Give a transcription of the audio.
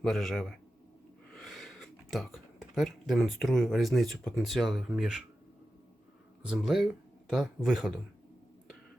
Мережеве. Так, тепер демонструю різницю потенціалів між землею та виходом.